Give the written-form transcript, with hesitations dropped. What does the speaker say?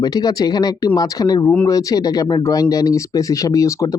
ঠিক আছে, এখানে একটি মাঝখানে রুম রয়েছে, এটাকে আপনার drawing dining space হিসাবে ইউজ করতে।